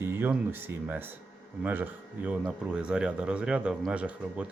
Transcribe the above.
Іонну 7С в межах його напруги заряда розряда, в межах роботи.